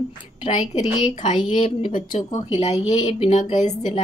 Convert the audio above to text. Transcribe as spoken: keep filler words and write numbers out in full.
Try करिए, खाइए, अपने बच्चों को खिलाइए, ये बिना गैस जलाए।